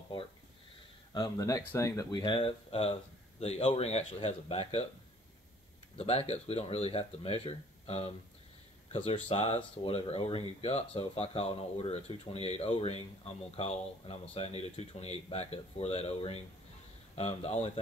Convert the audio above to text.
Ballpark. The next thing that we have, the O-ring actually has a backup. The backups we don't really have to measure because they're sized to whatever O-ring you've got. So if I call and I order a 228 O-ring, I'm going to call and I'm going to say I need a 228 backup for that O-ring. The only thing